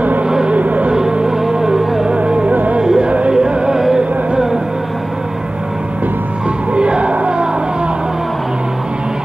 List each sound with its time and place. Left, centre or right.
0.5 s music: right
1.5 s music: centre
2.0 s music: right
2.5 s music: right
2.8 s music: centre
3.1 s music: right; by 4.6 s centre
6.7 s music: right